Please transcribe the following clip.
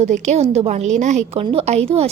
ಅದಕ್ಕೆ ಒಂದು ಬಾಣಲಿನ ಇಕ್ಕೊಂಡು 5.